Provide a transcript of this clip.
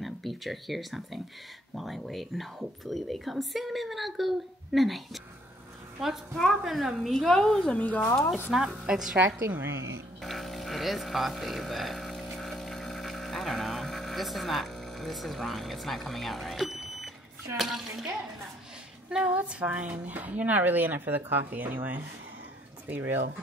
Beef jerky or something while I wait, and hopefully they come soon and then I'll go night-night. What's poppin', amigos, amigos? It's not extracting right. It is coffee, but I don't know. This is not, this is wrong. It's not coming out right. Should I not drink it or no? No, it's fine. You're not really in it for the coffee anyway. Let's be real.